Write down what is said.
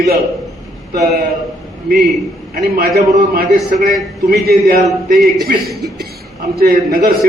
दिलं तर मी आणि माझ्याबरोबर माझे सगळे, तुम्ही जे द्याल ते 21 आमचे नगरसेवक.